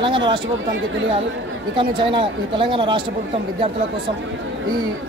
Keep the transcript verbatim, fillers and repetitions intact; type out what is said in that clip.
తెలంగాణ రాష్ట్ర ప్రభుత్వానికి తెలియాలి. ఇక నుంచి అయినా ఈ తెలంగాణ రాష్ట్ర ప్రభుత్వం విద్యార్థుల కోసం ఈ.